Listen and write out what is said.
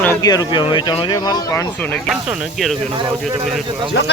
11 રૂપિયામાં વેચાણો છે માલ. 511 રૂપિયાનો ભાવ છે. તમે જોશો.